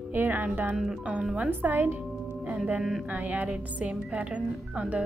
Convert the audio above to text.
Here I'm done on one side, and then I added same pattern on the